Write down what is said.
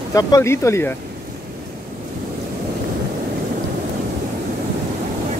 ಚಪ್ಪಲ್ ದೀತೊಲಿಯ.